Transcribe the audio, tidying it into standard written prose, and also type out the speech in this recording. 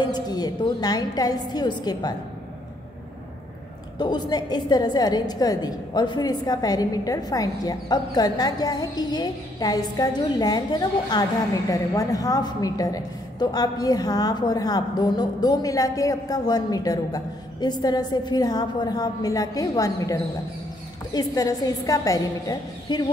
Arrange किए तो 9 tiles थी उसके पास, तो उसने इस तरह से अरेंज कर दी और फिर इसका पेरीमीटर फाइंड किया। अब करना क्या है कि ये टाइल्स का जो लेंथ है ना वो आधा मीटर है, 1/2 मीटर है। तो आप ये हाफ और हाफ दोनों दो मिला के आपका 1 मीटर होगा। इस तरह से फिर हाफ और हाफ मिला के 1 मीटर होगा। तो इस तरह से इसका पेरीमीटर। फिर वो।